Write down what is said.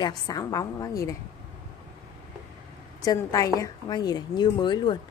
Đẹp sáng bóng các bác nhìn này. Chân tay nhá, các bác nhìn này, như mới luôn.